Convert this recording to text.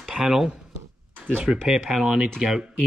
Panel, this repair panel, I need to go